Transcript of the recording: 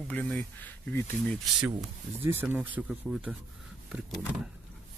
Рубленый вид имеет всего. Здесь оно все какое-то прикольное.